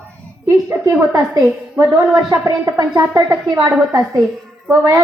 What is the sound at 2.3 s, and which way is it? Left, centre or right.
A woman's voice, right.